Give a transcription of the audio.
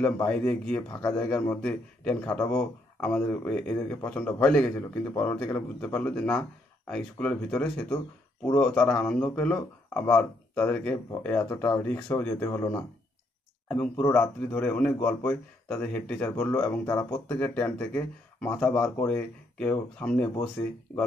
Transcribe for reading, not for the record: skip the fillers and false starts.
বাইরে গিয়ে ফাঁকা জায়গার মধ্যে টেন্ট খাটাবো, আমাদের এদেরকে প্রচণ্ড ভয় লেগেছিলো। কিন্তু পরবর্তীকালে বুঝতে পারলো যে না, স্কুলের ভিতরে সেহেতু পুরো তারা আনন্দ পেলো, আবার তাদেরকে এতটা রিস্কেও যেতে হলো না। এবং পুরো রাত্রি ধরে অনেক গল্পই তাদের হেড টিচার বললো এবং তারা প্রত্যেকের টেন্ট থেকে মাথা বার করে কেউ সামনে বসে।